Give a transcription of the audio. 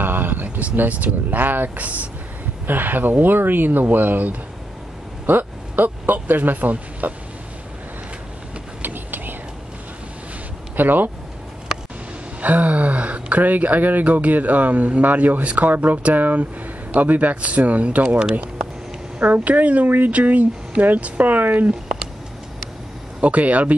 Just nice to relax. I have a worry in the world. Oh, oh, oh, there's my phone. Oh. Gimme, gimme. Hello? Craig, I gotta go get Mario. His car broke down. I'll be back soon. Don't worry. Okay, Luigi. That's fine. Okay, I'll be